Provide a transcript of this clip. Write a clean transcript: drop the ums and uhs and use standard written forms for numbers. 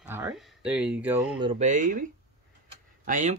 All right, there you go, little baby. I am